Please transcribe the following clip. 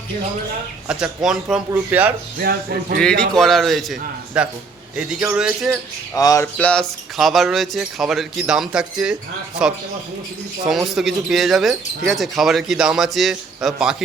Sell হবে না। আচ্ছা, কনফার্ম পুরো pair pair confirm ready করা রয়েছে। হ্যাঁ। দেখো, এদিকেও রয়েছে, আর প্লাস খাবার রয়েছে। খাবারের কি দাম থাকছে, সব সমস্ত কিছু পেয়ে যাবে, ঠিক আছে। খাবারের কি দাম আছে, পাখি।